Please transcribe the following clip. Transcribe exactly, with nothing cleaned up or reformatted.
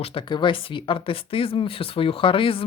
Ж таки, весь свій артистизм, всю свою харизму.